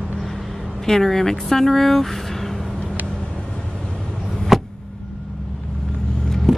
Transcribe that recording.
Panoramic sunroof.